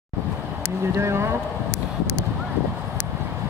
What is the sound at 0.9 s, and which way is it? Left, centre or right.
Speech, right.